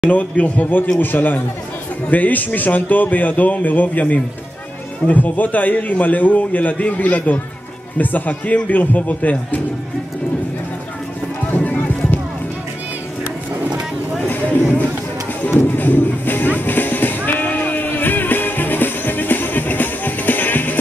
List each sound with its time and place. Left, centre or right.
0.1 s a man's voice: left
11.5 s music: left
15.4 s music: left